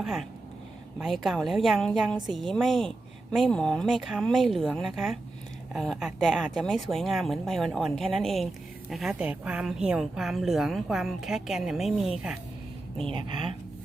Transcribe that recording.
ค่ะ ใบเก่าแล้วยังสีไม่หมองไม่ค้ำไม่เหลืองนะคะ แต่อาจจะไม่สวยงามเหมือนใบอ่อนๆแค่นั้นเองนะคะ แต่ความเหี่ยวความเหลืองความแค่แกนเนี่ยไม่มีค่ะ นี่นะคะ